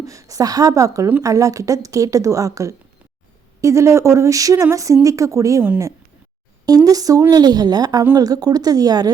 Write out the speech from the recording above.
சஹாபாக்களும் அல்லாஹ் கிட்ட கேட்ட துஆக்கள். இதில் ஒரு விஷயம் நம்ம சிந்திக்கக்கூடிய ஒன்று, இந்த சூழ்நிலைகளை அவங்களுக்கு கொடுத்தது யார்?